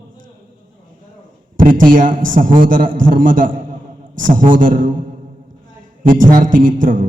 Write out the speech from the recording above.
ಪ್ರೀತಿಯ ಸಹೋದರ ಧರ್ಮದ ಸಹೋದರರು, ವಿದ್ಯಾರ್ಥಿ ಮಿತ್ರರು.